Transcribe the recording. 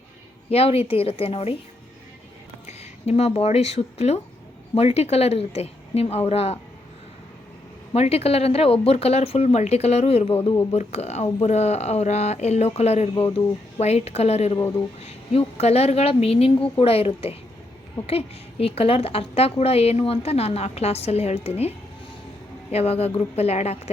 ಯಾವ ರೀತಿ ಇರುತ್ತೆ ನೋಡಿ. ನಿಮ್ಮ ಬಾಡಿ ಸುತ್ತಲೂ ಮಲ್ಟಿ ಕಲರ್ ಇರುತ್ತೆ. ನಿಮ್ಮ ಅವರ ಮಲ್ಟಿ ಕಲರ್ ಅಂದರೆ ಒಬ್ಬರ colour full multi colour ಇರ್ಬೋದು, ಒಬ್ಬರ ಅವರ ಯೆಲ್ಲೋ ಕಲರ್ ಇರ್ಬೋದು, ವೈಟ್ ಕಲರ್ ಇರ್ಬೋದು. ಇವು ಕಲರ್ಗಳ ಮೀನಿಂಗು ಕೂಡ ಇರುತ್ತೆ. ಓಕೆ, ಈ ಕಲರ್ದ ಅರ್ಥ ಕೂಡ ಏನು ಅಂತ ನಾನು ಆ ಕ್ಲಾಸಲ್ಲಿ ಹೇಳ್ತೀನಿ, ಯಾವಾಗ ಗ್ರೂಪಲ್ಲಿ ಆ್ಯಡ್ ಆಗ್ತಾರೆ.